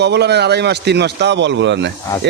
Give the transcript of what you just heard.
কবলানের 2.5 মাস 3 মাস তাও বলবো না। আচ্ছা।